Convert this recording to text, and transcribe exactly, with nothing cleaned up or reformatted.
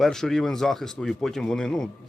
Перший рівень захисту, і потім вони, ну,